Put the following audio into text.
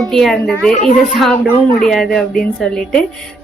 குட்டியாக இருந்தது, இதை சாப்பிடவும் முடியாது அப்படின்னு சொல்லிட்டு.